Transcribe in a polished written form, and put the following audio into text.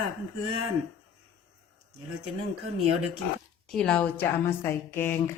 เพื่อนๆ เดี๋ยวเราจะนึ่งข้าวเหนียวเดี๋ยวกิน ที่เราจะเอามาใส่แกงค่ะ